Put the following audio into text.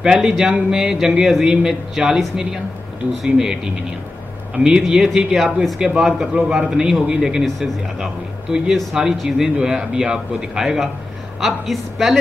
पहली जंग में, जंग अजीम में 40 मिलियन, दूसरी में 80 मिलियन। उम्मीद ये थी कि अब इसके बाद कत्लो गारत नहीं होगी, लेकिन इससे ज़्यादा हुई। तो ये सारी चीज़ें जो है अभी आपको दिखाएगा। अब इस पहले।